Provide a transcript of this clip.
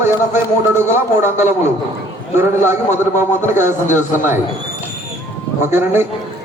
83 అడుగుల 3 అంగుళములు దూరాన్ని లాగి మొదటి బహుమతిని కైవసం చేస్తున్నాయి. ఓకేనండి.